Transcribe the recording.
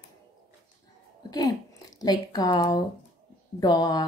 Okay, like cow, dog.